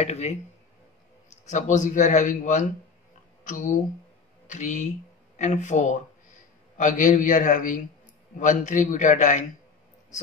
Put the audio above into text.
Way. Suppose if you are having 1, 2, 3 and 4, again we are having 1,3 butadiene.